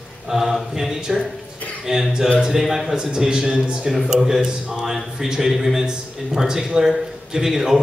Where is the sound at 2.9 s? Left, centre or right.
Centre.